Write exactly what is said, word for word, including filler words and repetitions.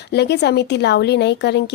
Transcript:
लगेच आम्ही ती लावली नाही, कारण की.